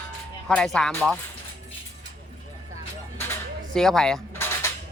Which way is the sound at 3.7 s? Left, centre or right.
Centre.